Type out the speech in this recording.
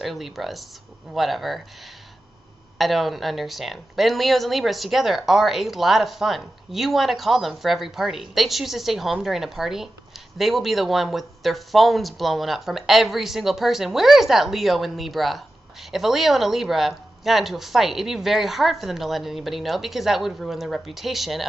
Or Libras, whatever. I don't understand. And Leos and Libras together are a lot of fun. You want to call them for every party. They choose to stay home during a party. They will be the one with their phones blowing up from every single person. Where is that Leo and Libra? If a Leo and a Libra got into a fight, it'd be very hard for them to let anybody know because that would ruin their reputation.